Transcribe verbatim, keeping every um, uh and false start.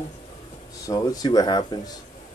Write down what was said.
So let's see what happens.